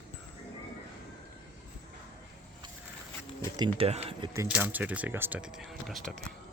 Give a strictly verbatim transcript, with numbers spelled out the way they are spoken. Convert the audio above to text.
এই তিনটা এই তিনটা আম সেট হয়েছে গাছটাতে গাছটাতে।